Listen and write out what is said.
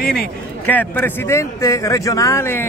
Che è presidente regionale.